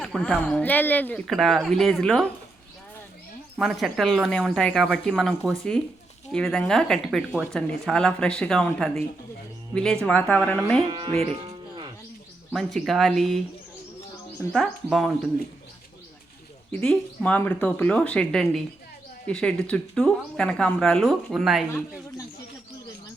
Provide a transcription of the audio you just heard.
పెట్టుకుంటాము. ఇక్కడ విలేజ్లో మన చెట్టల్లోనే ఉంటాయి కాబట్టి మనం కోసి ఈ విధంగా కట్టి పెట్టుకోవచ్చండి. చాలా ఫ్రెష్గా ఉంటుంది. విలేజ్ వాతావరణమే వేరే, మంచి గాలి అంతా బాగుంటుంది. ఇది మామిడి తోపులో షెడ్ అండి. ఈ షెడ్ చుట్టూ కనకాంబరాలు ఉన్నాయి.